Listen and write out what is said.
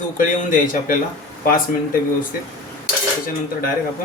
उकळी येऊन द्यायची आपल्याला 5 मिनटं व्यवस्थित. त्याच्यानंतर डायरेक्ट आपण.